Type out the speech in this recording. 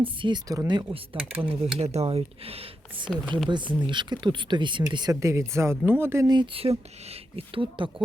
З цієї сторони ось так вони виглядають. Це вже без знижки. Тут 189 за одну одиницю. І тут також.